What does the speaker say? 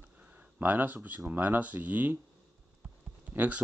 마이너스 붙이고 마이너스 2 x.